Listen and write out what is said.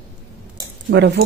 Agora, vou